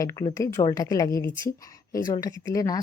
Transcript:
সাইডগুলোতে জলটাকে লাগিয়ে দিচ্ছি। এই জলটাকে দিলে না।